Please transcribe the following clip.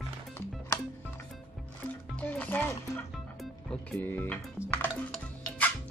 Do the same. Okay.